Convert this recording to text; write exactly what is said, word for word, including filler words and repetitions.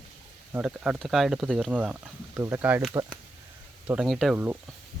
അവിടെ അടുത്ത കായെടുപ്പ് തീർന്നതാണ്. അപ്പോൾ ഇവിടെ കായെടുപ്പ് തുടങ്ങിയിട്ടേ ഉള്ളൂ.